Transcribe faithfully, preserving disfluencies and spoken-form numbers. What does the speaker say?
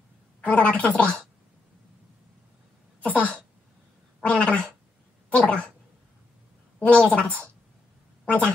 この動画を拡散してくれ。そして、俺の仲間、全国の無名 YouTuber たち、ワンチャン。